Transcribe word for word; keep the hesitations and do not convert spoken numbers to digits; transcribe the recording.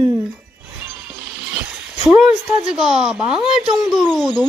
브롤스타즈가 망할 정도로 너무.